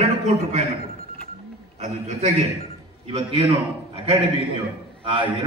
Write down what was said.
2 ಕೋಟಿ ರೂಪಾಯಿನ ಕೊಟ್ಟು, ಅದ್ರ ಜೊತೆಗೆ ಇವತ್ತೇನು ಅಕಾಡೆಮಿ ಇದೆಯೋ ಆ.